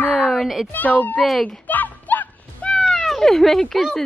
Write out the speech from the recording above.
Moon. It's so big. Merry Christmas.